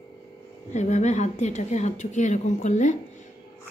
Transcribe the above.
এইভাবে হাত দিয়ে এটাকে হাত ঢুকিয়ে এরকম করলে।